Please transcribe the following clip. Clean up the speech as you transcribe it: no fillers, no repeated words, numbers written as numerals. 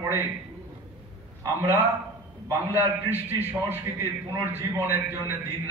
পরে আমরা বাংলার কৃষ্টি সংস্কৃতির পুনর্জীবনের জন্য দিন।